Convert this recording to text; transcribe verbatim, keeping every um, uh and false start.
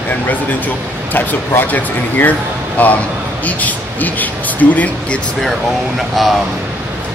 And residential types of projects in here. Um, each each student gets their own um,